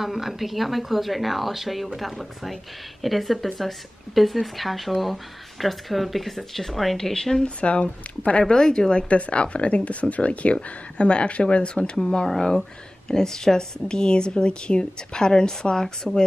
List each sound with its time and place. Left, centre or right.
0.0 s speech: centre
7.0 s speech: centre
7.4 s speech: left
8.5 s a woman's voice: left
9.1 s a woman's voice: left